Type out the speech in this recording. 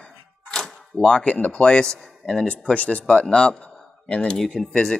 Lock it into place, and then just push this button up, and then you can